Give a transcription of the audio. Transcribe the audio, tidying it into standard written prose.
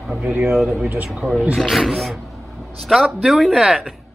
A video that we just recorded. Stop doing that!